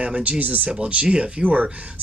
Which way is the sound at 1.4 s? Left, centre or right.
Right.